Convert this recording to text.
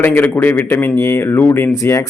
அடங்கியிருக்கக்கூடிய vitamin A, lutein,